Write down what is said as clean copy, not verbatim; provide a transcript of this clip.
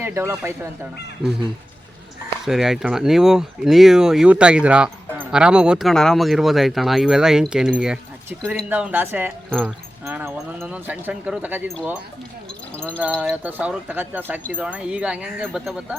Develop ಆಯ್ತವೆ ಅಂತ ಅಣ್ಣ. ಹ್ಞೂ ಹ್ಞೂ ಸರಿ ಆಯ್ತಣ್ಣ. ನೀವು ಯೂತ್ ಆಗಿದ್ದೀರಾ, ಆರಾಮಾಗಿ ಓದ್ಕೊಂಡು ಆರಾಮಾಗಿ ಇರ್ಬೋದಾಯ್ತಣ್ಣ. ಇವೆಲ್ಲ ಏನಕ್ಕೆ ನಿಮಗೆ? ಚಿಕ್ಕದ್ರಿಂದ ಒಂದು ಆಸೆ. ಅಣ್ಣ, ಒಂದೊಂದೊಂದೊಂದು ಸಣ್ಣ ಸಣ್ಣ ಕರು ತಗೋತಿದ್ವು, ಒಂದೊಂದು 50,000ಕ್ಕೆ ತಗೋತಾ ಸಾಕ್ತಿದ್ವು ಅಣ್ಣ. ಈಗ ಹಂಗಂಗೆ ಬತ್ತಾ ಬತ್ತಾ.